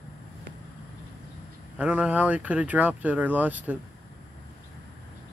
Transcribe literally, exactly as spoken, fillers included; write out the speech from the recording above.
I don't know how he could have dropped it or lost it.